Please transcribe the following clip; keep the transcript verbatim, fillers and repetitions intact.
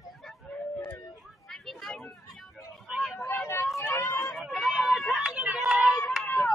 Come on, let's have it, guys!